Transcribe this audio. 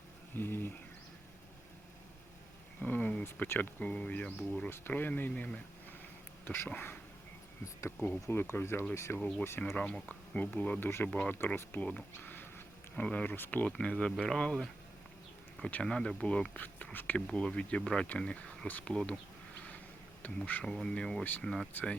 І, ну, спочатку я був розстроєний ними, то що з такого вулика взяли всього 8 рамок, бо було дуже багато розплоду. Але розплод не забирали, хоча треба було б трошки було відібрати у них розплоду, тому що вони ось на цей.